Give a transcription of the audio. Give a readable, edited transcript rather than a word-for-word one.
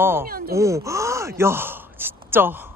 오, 야, 진짜.